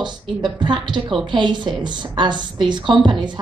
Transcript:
In the practical cases, as these companies.